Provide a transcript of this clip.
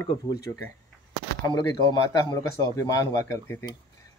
को भूल चुके हैं। हम लोग की गौ माता हम लोग का स्वाभिमान हुआ करती थी।